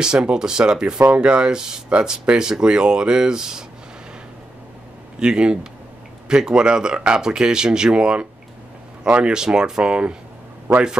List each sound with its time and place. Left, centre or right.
0.0 s speech: centre
0.9 s speech: right
1.2 s speech: centre
5.2 s speech: centre